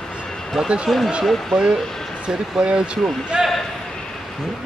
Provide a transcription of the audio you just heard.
Zaten şeymiş ya, bayağı Serik bayağı elçi olmuş.